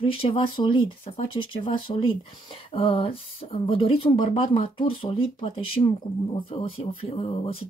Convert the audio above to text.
Ceva solid, să faceți ceva solid. Vă doriți un bărbat matur, solid, poate și cu o